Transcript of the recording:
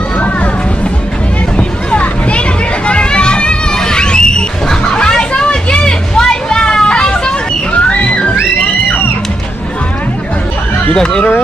You guys ate already?